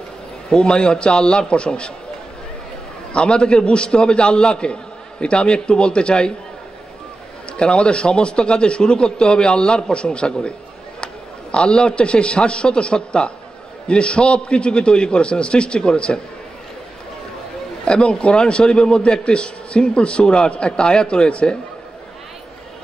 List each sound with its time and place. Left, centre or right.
0.5 s a man's voice: left
3.1 s a man's voice: left
7.5 s a man's voice: left
11.5 s a man's voice: left
17.8 s a man's voice: left